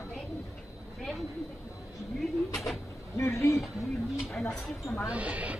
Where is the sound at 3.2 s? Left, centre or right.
Left.